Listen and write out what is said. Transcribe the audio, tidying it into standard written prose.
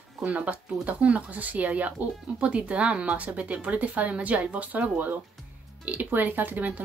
con una battuta, con una cosa seria o un po' di dramma, se volete fare magia è il vostro lavoro, e poi le carte diventano.